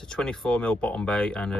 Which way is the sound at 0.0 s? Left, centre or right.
Centre.